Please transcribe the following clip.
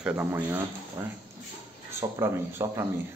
Café da manhã, né? Só pra mim, só pra mim.